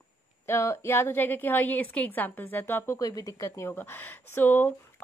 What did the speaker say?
याद हो जाएगा कि हाँ ये इसके एग्जाम्पल्स है, तो आपको कोई भी दिक्कत नहीं होगा। सो।